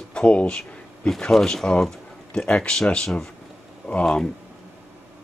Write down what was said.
Pulls because of the excessive